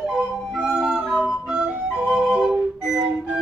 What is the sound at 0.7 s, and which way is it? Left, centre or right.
Music, centre.